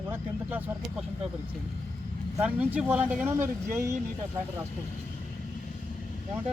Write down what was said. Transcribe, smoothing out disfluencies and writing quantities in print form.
కూడా 10th class వరకే question paper ఇచ్చేది. దానికి మించి పోవాలంటే కన్నా మీరు జేఈ, నీట్ అట్లాంటివి రాసుకోవచ్చు. ఏమంటే.